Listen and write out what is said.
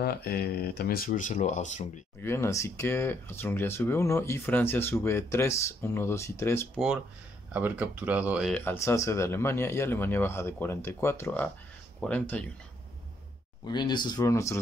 También subírselo a Austria-Hungría. Muy bien, así que Austria-Hungría sube 1 y Francia sube 3, 1, 2 y 3 por haber capturado Alsace de Alemania, y Alemania baja de 44 a 41. Muy bien, y estos fueron nuestros